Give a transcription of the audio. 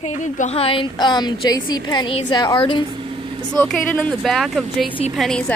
Located behind JCPenney's at Arden. It's located in the back of JCPenney's.